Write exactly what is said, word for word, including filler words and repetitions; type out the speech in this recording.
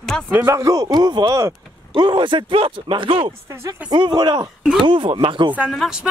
Mais Margot, ouvre! Ouvre cette porte! Margot! Ouvre-la! Ouvre, Margot! Ça ne marche pas.